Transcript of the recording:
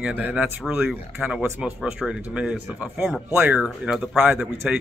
And that's really kind of what's most frustrating to me is a former player, you know, the pride that we take.